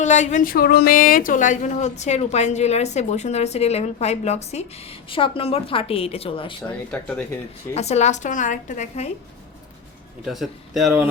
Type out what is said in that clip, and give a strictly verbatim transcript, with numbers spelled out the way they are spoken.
চলে আসবেন শোরুমে, চলে আসবেন হচ্ছে রূপায়ণ জুয়েলার্সে, Bashundhara city, level five, block C, shop number thirty এইটে চলে আসবেন। আচ্ছা, এটা একটা দেখে দিচ্ছি। আচ্ছা, লাস্ট ওয়ান আরেকটা দেখাই। এটা আছে তেরো।